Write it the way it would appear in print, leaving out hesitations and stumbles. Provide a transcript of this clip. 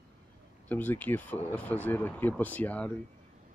Estamos aqui a fazer, aqui a passear.